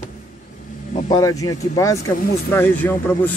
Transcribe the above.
Uma paradinha aqui básica, vou mostrar a região para vocês.